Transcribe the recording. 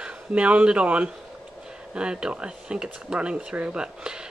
Mounded on. And I think it's running through, but